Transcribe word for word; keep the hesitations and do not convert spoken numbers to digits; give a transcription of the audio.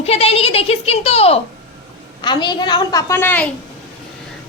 মুখে দেয়নি কি দেখিস কিন্তু। আমি এখানে এখন পাপা নাই।